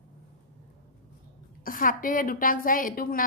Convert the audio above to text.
সাতেৰে দুটাক যায়, এইটোক।